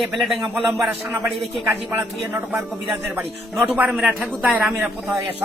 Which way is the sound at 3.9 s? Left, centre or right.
Centre.